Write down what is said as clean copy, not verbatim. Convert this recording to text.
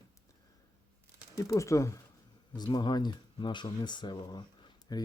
І просто змагань нашого місцевого.